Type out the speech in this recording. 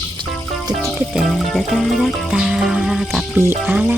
Kape ala.